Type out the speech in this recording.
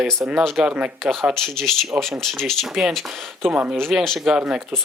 Jest ten nasz garnek KH3835. Tu mamy już większy garnek, tu